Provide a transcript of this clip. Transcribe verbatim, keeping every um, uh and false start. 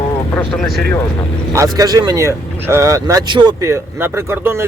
Просто несерйозно. А скажи мені, е, на ЧОПі, на прикордонній.